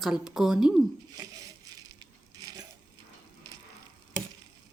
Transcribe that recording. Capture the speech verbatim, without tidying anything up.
కలుపుకొని.